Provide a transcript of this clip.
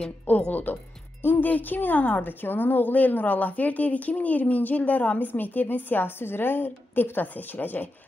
Oğludur. İndi kim inanardı ki, onun oğlu Elnur Allahverdiyev 2020-ci ildə Ramiz Mehdiyevin siyahısı üzrə deputat seçiləcək.